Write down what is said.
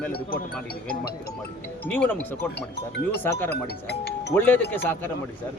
ಮೇಲೆ ರಿಪೋರ್ಟ್ ಮಾಡಿ, ನೀವೇನು ಮಾಡ್ತೀರಾ ಮಾಡಿ. ನೀವು ನಮಗೆ ಸಪೋರ್ಟ್ ಮಾಡಿ ಸರ್, ನೀವು ಸಹಕಾರ ಮಾಡಿ ಸರ್, ಒಳ್ಳೆಯದಕ್ಕೆ ಸಹಕಾರ ಮಾಡಿ ಸರ್.